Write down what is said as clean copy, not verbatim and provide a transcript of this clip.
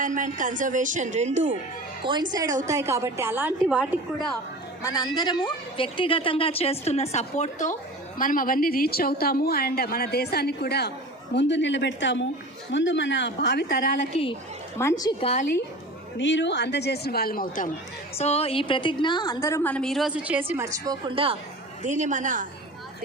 Environment conservation రెండు coincide అవుతాయి కాబట్టి అలాంటి వాటికి కూడా మనందరము వ్యక్తిగతంగా చేస్తున్న సపోర్ట్తో మనం అవన్నీ రీచ్ అవుతాము. అండ్ మన దేశాన్ని కూడా ముందు నిలబెడతాము. ముందు మన భావి తరాలకి మంచి గాలి, నీరు అందజేసిన వాళ్ళం అవుతాము. సో ఈ ప్రతిజ్ఞ అందరూ మనం ఈరోజు చేసి మర్చిపోకుండా దీన్ని మన.